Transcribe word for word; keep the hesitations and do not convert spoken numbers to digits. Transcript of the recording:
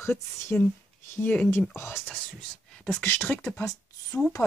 Fritzchen hier in die... Oh, ist das süß. Das Gestrickte passt super.